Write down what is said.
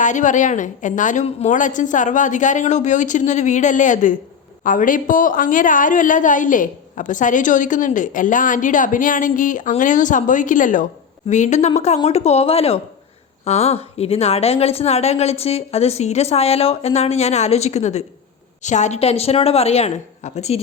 ഷാരി പറയാണ്, എന്നാലും മോളച്ഛൻ സർവ്വ അധികാരങ്ങളും ഉപയോഗിച്ചിരുന്നൊരു വീടല്ലേ അത്, അവിടെ ഇപ്പോൾ അങ്ങേരാരും അല്ലാതായില്ലേ? അപ്പോൾ സരയു ചോദിക്കുന്നുണ്ട്, എല്ലാ ആൻറ്റിയുടെ അഭിനയാണെങ്കിൽ അങ്ങനെയൊന്നും സംഭവിക്കില്ലല്ലോ, വീണ്ടും നമുക്ക് അങ്ങോട്ട് പോവാലോ. ആ ഇനി നാടകം കളിച്ച് നാടകം കളിച്ച് അത് സീരിയസ് ആയാലോ എന്നാണ് ഞാൻ ആലോചിക്കുന്നത്. ഷാരി ടെൻഷനോടെ പറയാണ്. അപ്പോൾ ചിരി.